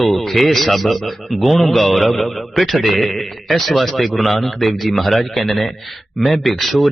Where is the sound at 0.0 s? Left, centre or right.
Centre.